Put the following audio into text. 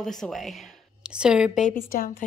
This away. So baby's down for